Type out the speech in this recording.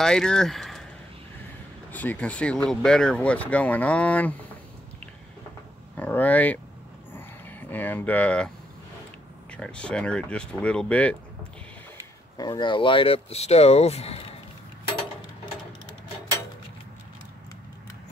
Tighter so you can see a little better of what's going on. All right, and try to center it just a little bit. And we're going to light up the stove.